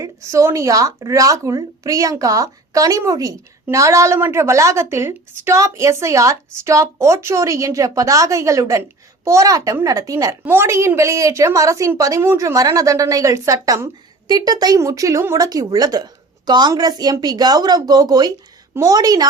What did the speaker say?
சோனியா, ராகுல், பிரியங்கா, கனிமொழி நாடாளுமன்ற வளாகத்தில் stop SIR, stop ஓட்சோரி என்ற பதாகைகளுடன் போராட்டம் நடத்தினர். மோடியின் வெளியேற்றம் அரசின் 13 மரண தண்டனைகள் சட்டம் திட்டத்தை முற்றிலும் முடக்கியுள்ளது. காங்கிரஸ் எம்பி கௌரவ் கோகோய் மோடி.